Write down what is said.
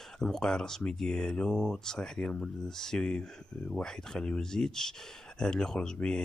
الموقع الرسمي ديالو، التصريح ديال السي وحيد خليلوزيتش اللي خرج به.